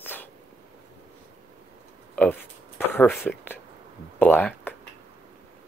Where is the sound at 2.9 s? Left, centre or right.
Centre.